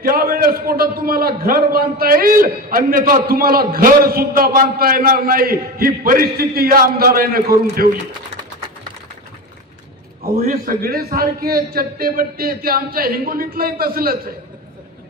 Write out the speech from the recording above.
त्यावेळेस कुठं तुम्हाला घर बांधता येईल, अन्यथा तुम्हाला घर सुद्धा बांधता येणार नाही. ही परिस्थिती या आमदाराने करून ठेवली. अहो, हे सगळे सारखे चट्टे बट्टे, ते आमच्या हिंगोलीतलंही तसलंच आहे.